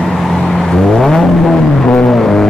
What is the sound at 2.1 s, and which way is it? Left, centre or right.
Music, centre.